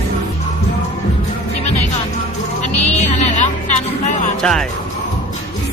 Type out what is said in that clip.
ชิมอันไหนก่อน อันนี้อะไรแล้วชานมไต้หวัน ใช่